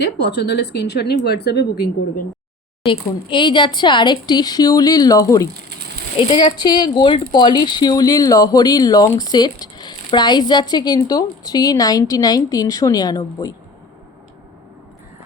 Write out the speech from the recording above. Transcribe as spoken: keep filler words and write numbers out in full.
পছন্দ হলে স্ক্রিনশট নিয়ে হোয়াটসঅ্যাপে বুকিং করবেন। দেখুন, এই যাচ্ছে আরেকটি শিউলির লহরি। এটা যাচ্ছে গোল্ড পলি শিউলির লহরি long set. Price যাচ্ছে কিন্তু three ninety nine, তিনশো নিরানব্বই।